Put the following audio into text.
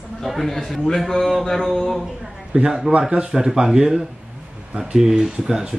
Tapi nek mulih kok karo Pihak keluarga sudah dipanggil, tadi juga.